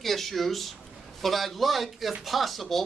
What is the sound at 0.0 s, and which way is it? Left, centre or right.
Speech, centre.